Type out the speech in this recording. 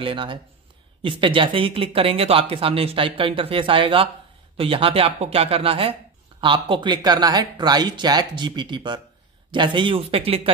लेना है। इस पे जैसे ही क्लिक करेंगे तो आपके सामने इस टाइप का इंटरफेस आएगा। तो यहाँ पे आपको क्या करना है, आपको क्लिक करना है try chat GPT पर। जैसे ही उस पर क्लिक